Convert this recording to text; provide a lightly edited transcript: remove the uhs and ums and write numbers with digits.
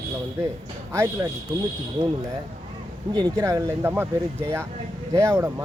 வந்து 1993 இங்கே நிற்கிறாங்கல்ல, இந்த அம்மா பேர் ஜெயா. ஜெயாவோட அம்மா.